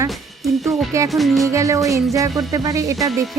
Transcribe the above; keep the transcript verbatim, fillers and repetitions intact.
কিন্তু ওকে এখন নিয়ে গেলে ও এনজয় করতে পারে, এটা দেখে।